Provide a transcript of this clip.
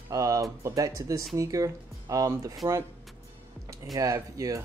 But back to this sneaker, the front, you have your